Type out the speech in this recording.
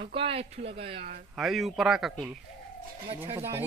का एक ठो लगा यार। हाई ऊपरा का कुल। मच्छरदानी।